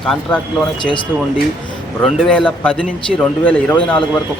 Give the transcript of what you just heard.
కాంట్రాక్ట్లోనే చేస్తూ ఉండి 2010 నుంచి 2024 వరకు.